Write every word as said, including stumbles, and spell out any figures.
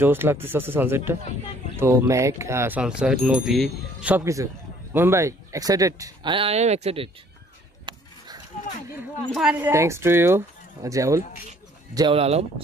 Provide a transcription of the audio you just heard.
জোস লাগতেছে আজকে সানসেটটা। তো মেঘ, সানসেট, নদী, সব কিছু। মহিম ভাই excited? I I am excited. Thanks to you Ziaul, Ziaul Alam.